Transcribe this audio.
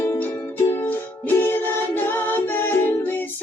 นี่แหละนะเป็นวิ